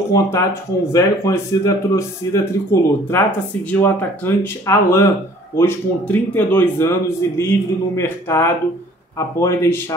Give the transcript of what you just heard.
Contato com o velho conhecido da torcida tricolor. Trata-se de o atacante Allan, hoje com 32 anos e livre no mercado após deixar.